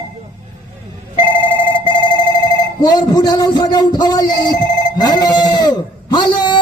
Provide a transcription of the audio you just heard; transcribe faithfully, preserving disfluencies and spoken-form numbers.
Core फुटल सके उठवाई। Hello. Hello.